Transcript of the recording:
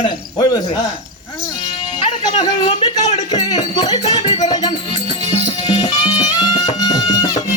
போய் பேசுறேன். அடக்கமாக காவலுக்கு துரைசாமி விரயன்.